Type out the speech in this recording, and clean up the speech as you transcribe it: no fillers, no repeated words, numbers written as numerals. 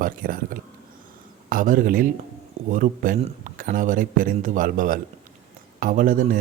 பார்க்கிறார்கள். அவர்களில் ஒரு பெண் கணவரைப் பிரிந்து வாழ்பவள். அவளது.